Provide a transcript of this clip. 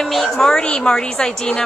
Meet Marty. Marty's ID number.